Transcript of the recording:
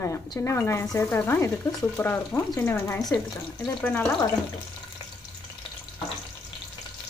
சின்ன வெங்காயம் சேர்த்தா தான் இதுக்கு சூப்பராக இருக்கும். சின்ன வெங்காயம் சேர்த்துக்கோங்க. இதை இப்போ நல்லா வதங்கட்டும்.